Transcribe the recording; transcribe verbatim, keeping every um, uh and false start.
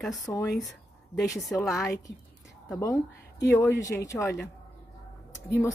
Notificações, deixe seu like, tá bom? E hoje, gente, olha, vim mostrar.